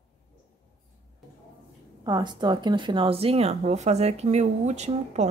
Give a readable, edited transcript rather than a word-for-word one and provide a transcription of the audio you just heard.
Ó, estou aqui no finalzinho, ó, vou fazer aqui meu último ponto.